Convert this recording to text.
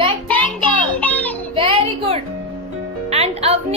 Rectangle. Very good. And Avni?